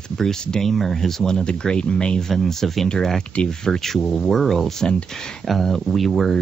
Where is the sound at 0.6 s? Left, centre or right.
Centre.